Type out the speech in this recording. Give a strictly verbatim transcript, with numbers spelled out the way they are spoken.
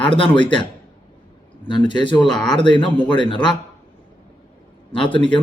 ఆడదాను అయితే నన్ను చేసే వాళ్ళు ఆడదైనా మొగడైనా రా, నాతో నీకేం.